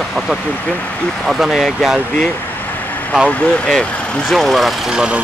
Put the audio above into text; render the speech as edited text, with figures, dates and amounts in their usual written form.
Atatürk'ün ilk Adana'ya geldiği, kaldığı ev müze olarak kullanılmış.